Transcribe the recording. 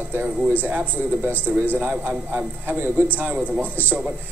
There who is absolutely the best there is, and I'm having a good time with him on the show, but